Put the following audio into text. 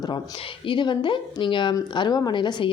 இது வந்து நீங்கள் அருவாமனையில் செய்ய.